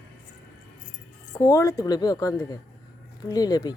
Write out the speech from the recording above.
கோலத்துக்குள்ளே போய் உக்காந்துக்க, புள்ளியில் போய்.